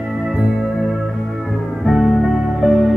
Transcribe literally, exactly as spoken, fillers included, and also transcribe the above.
(no speech)